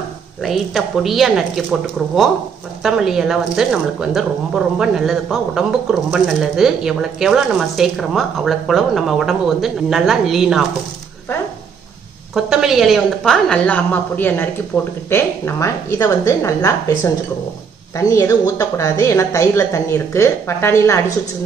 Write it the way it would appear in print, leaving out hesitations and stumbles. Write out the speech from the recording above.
லைட்டாக பொடியாக நறுக்கி போட்டுக்கிடுவோம். கொத்தமல்லி இலை வந்து நம்மளுக்கு வந்து ரொம்ப ரொம்ப நல்லதுப்பா, உடம்புக்கு ரொம்ப நல்லது. எவ்வளோக்கு எவ்வளோ நம்ம சேர்க்குறோமோ அவ்வளோக்கு எவ்வளோ நம்ம உடம்பு வந்து நல்லா லீன் ஆகும். இப்போ கொத்தமல்லி இலையை வந்துப்பா நல்லா அம்மா பொடியாக நறுக்கி போட்டுக்கிட்டே நம்ம இதை வந்து நல்லா பிசைஞ்சுக்கிடுவோம். தண்ணி எதுவும் ஊற்றக்கூடாது, ஏன்னா தயிரில் தண்ணி இருக்குது. பட்டாணியெலாம் அடிச்சு வச்சுருந்தோம்.